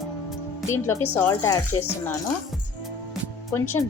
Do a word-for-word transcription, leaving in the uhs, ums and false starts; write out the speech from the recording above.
దీంట్లోకి salt add చేస్తున్నాను. కొంచెం.